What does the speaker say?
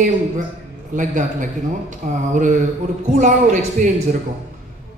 Like that, like ஒரு கூலான ஒரு experience இருக்கும்.